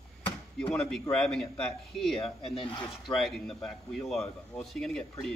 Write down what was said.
You want to be grabbing it back here and then just dragging the back wheel over, or else you're going to get pretty